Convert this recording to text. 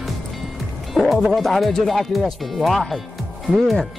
واضغط على جذعك للأسفل. 1 2.